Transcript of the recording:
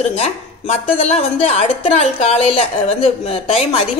மற்றதெல்லாம் வந்து அடுத்த நாள் காலையில் வந்து டைம் அதிகம்.